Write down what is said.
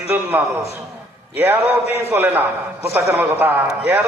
তিনজন মানুষ, এরও দিন চলে না, বুঝতে পারছেন আমার কথা? এরও।